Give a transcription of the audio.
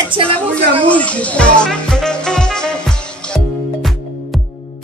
C'è la musica.